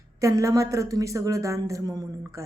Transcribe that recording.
त्यांना मात्र तुम्ही सगळं दानधर्म म्हणून करा.